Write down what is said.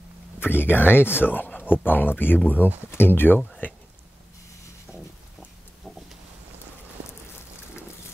For you guys, so hope all of you will enjoy.